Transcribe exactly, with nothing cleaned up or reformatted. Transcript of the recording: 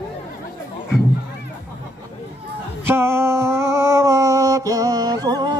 沙瓦结束。